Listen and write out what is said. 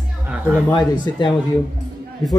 The Lamai, they sit down with you before.